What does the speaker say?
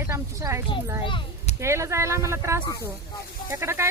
आमची शाळेची मुलं आहेत, यायला जायला आम्हाला त्रास होतो. त्याकडे काय.